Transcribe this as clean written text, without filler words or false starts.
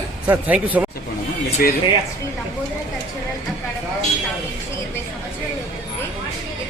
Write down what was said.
Sir, thank you so much. చెప్పండి, మీ పేరు? Shri Lambodara cultural academy స్థాపించి 20 సంవత్సరాలు అవుతుంది. ఇది.